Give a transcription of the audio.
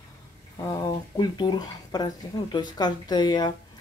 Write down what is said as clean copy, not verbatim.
культур праздник. Ну, то есть каждая.